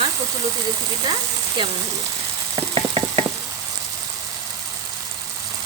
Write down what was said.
কচুরলতি রেসিপিটা কেমন হলো।